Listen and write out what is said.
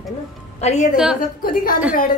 है ना। और ये देखो सबको दिखाने बैठ।